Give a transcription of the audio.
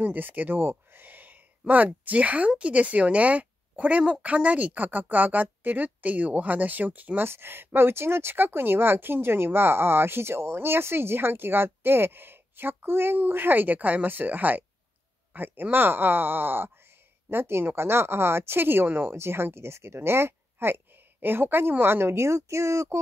んですけど、まあ、自販機ですよね。これもかなり価格上がってるっていうお話を聞きます。まあ、うちの近くには、近所には、非常に安い自販機があって、100円ぐらいで買えます。はい。はい。まあ、なんていうのかな。チェリオの自販機ですけどね。はい。他にも、琉球